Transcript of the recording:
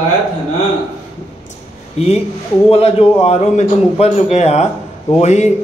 आया था ना। ये वो वाला जो आरओ में तुम ऊपर जो गया वही।